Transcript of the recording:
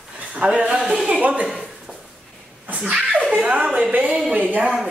A ver, agárrate, ponte. Así. Ya, güey, ven, güey, ya, güey.